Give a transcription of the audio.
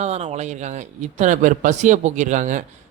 அன்னதானம் வழங்கியிருக்காங்க. இத்தனை பேர் பசியை போக்கியிருக்காங்க.